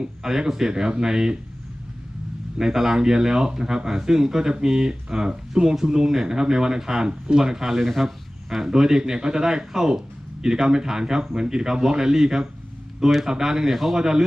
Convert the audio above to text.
อารยเกษตรนะครับ ในตารางเรียนแล้วนะครับซึ่งก็จะมี ชั่วโมงชุมนุมเนี่ยนะครับในวันอังคารทุกวันอังคารเลยนะครับโดยเด็กเนี่ยก็จะได้เข้ากิจกรรมเป็นฐานครับเหมือนกิจกรรม Walk Rally ครับ โดยสัปดาห์หนึงเนี่ยเขาก็จะเลือก